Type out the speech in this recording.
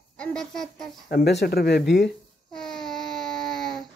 Ambassador. Ambassador baby.